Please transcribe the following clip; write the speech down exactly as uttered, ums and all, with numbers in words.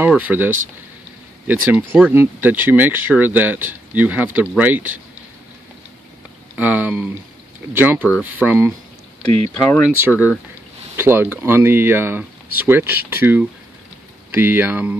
Power for this, it's important that you make sure that you have the right um, jumper from the power inserter plug on the uh, switch to the um,